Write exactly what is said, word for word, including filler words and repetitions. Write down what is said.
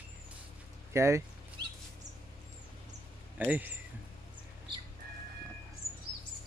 क्या है है।